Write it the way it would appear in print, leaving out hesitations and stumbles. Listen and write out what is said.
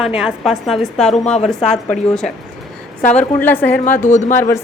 અને આસપાસના વિસ્તારોમાં વરસાદ પડ્યો છે. સાવરકુંડલા શહેરમાં ધોધમાર વરસાદ.